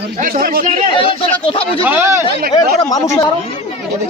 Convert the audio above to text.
কথা বুঝি। মানুষ।